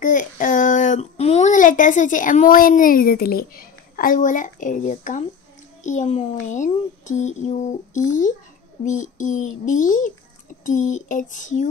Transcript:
മൂന്ന് ലെറ്റേഴ്സ് വെച്ച് MON എന്ന് എഴുതത്തില്ലേ, അതുപോലെ എഴുതി വെക്കാം. MONTUEVEDTHU.